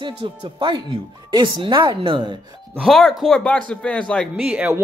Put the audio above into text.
Incentive to fight you. It's not none. Hardcore boxing fans like me at